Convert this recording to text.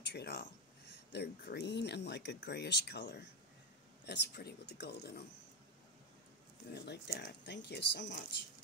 At all. They're green and like a grayish color. That's pretty with the gold in them. I like that. Thank you so much.